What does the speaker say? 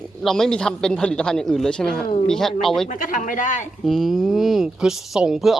เราไม่มีทำเป็นผลิตภัณฑ์อย่างอื่นเลยใช่ไหมฮะมีแค่เอาไว้ มันก็ทำไม่ได้ คือส่งเพื่อ